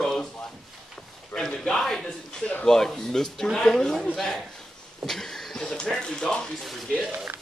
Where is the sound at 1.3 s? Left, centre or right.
Centre.